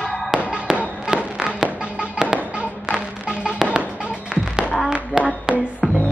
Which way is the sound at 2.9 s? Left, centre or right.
Centre.